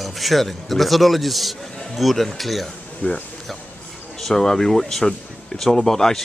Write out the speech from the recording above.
Sharing. The methodology is good and clear. Yeah. So I mean, so it's all about.